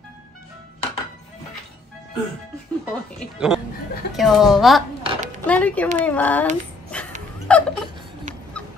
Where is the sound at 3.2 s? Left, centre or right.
Centre.